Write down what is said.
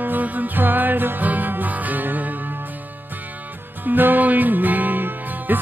And try to understand. Knowing me.